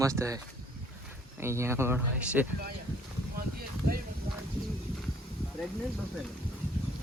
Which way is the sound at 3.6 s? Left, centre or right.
Right.